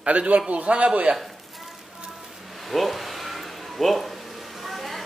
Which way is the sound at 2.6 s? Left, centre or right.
Centre.